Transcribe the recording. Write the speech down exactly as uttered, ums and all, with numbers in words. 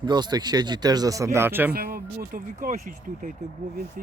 Gostek siedzi też za sandaczem. To trzeba było to wykosić tutaj, to było więcej.